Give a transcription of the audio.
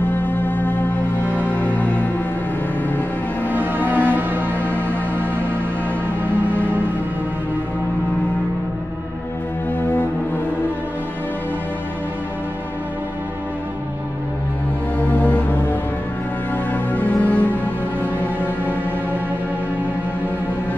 (no speech)